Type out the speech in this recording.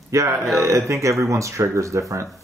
Yeah, I think everyone's trigger is different.